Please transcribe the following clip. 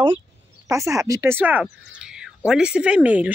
Passa rápido. Pessoal, olha esse vermelho.